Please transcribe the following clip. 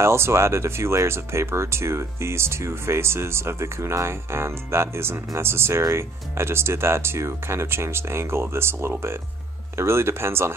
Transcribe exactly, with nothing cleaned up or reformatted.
I also added a few layers of paper to these two faces of the kunai, and that isn't necessary. I just did that to kind of change the angle of this a little bit. It really depends on